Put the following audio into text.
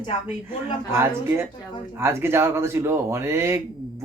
যাবেই বললাম। আজকে যাওয়ার কথা ছিল অনেক।